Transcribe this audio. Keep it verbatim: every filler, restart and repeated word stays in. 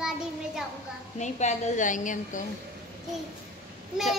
गाड़ी में जाऊंगा। नहीं, पैदल जाएंगे हम तो। ठीक। मैं।